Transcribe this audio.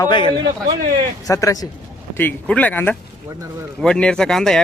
भाव काय गेला? 1700. ठीक आहे. कुठला आहे कांदा? वडनेरचा कांदा आहे.